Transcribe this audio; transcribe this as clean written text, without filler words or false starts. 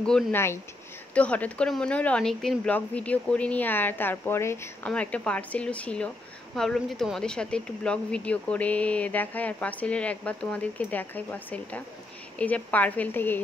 Good night. তো হঠাৎ করে মনে হলো অনেক দিন ব্লগ ভিডিও করিনি, আর তারপরে আমার একটা পার্সেলও ছিল, ভাবলাম যে তোমাদের সাথে একটু ব্লগ ভিডিও করে দেখাই। আর পার্সেলের একবার তোমাদেরকে দেখাই পার্সেলটা। এই যে পার্পেল থেকে।